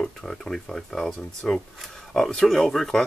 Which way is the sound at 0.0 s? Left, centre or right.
Centre.